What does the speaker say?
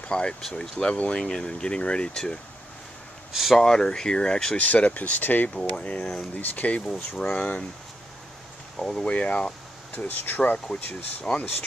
Pipe, so he's leveling and getting ready to solder here, actually set up his table, and these cables run all the way out to his truck, which is on the